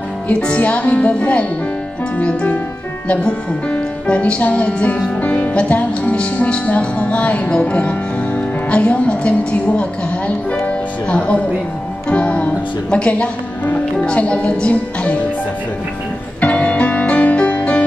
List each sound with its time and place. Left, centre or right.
0.3 s music: left
3.1 s speech: left
6.1 s music: left
8.4 s speech: left
12.1 s music: left
16.3 s music: left